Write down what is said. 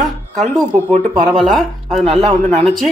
கல் உப்பு போட்டு பரவாயில்ல, அது நல்லா வந்து நனைச்சி.